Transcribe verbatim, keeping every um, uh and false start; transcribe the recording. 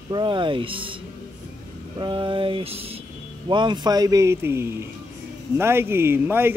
Price. Price one five eighty. Nike, My.